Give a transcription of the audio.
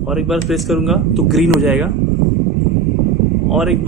और एक बार प्रेस करूंगा तो ग्रीन हो जाएगा, और एक